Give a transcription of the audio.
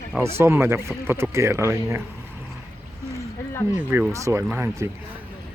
เอาส้มมาจากโปรตุเกสอะไรเงี้ย นี่วิวสวยมากจริง